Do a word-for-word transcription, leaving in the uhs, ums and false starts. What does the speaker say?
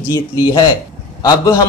जीत ली है। अब हम।